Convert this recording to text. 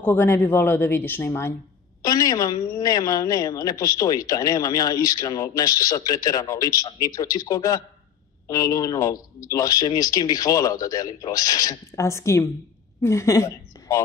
Koga ne bi voleo da vidiš na imanju? Pa nemam, nema, ne postoji taj, nemam ja iskreno nešto sad preterano lično ni protiv koga, ali ono, lakše mi je s kim bih voleo da delim prostor. A s kim? Pa recimo,